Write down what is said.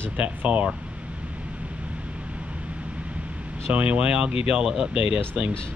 Isn't that far. So anyway, I'll give y'all an update as things